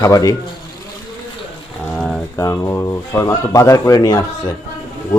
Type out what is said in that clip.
খাবারই, কারণ ও সবেমাত্র বাজার করে নিয়ে আসছে।